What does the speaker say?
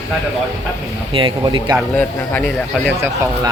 น่าจะรออีกแป๊บหนึ่งครับ เฮียคือบริการเลิศนะคะ นี่แหละเขาเรียกเจ้าของร้าน